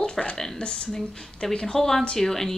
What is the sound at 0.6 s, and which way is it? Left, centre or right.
A woman's voice, left.